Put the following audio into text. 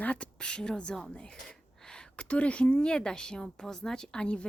Nadprzyrodzonych, których nie da się poznać ani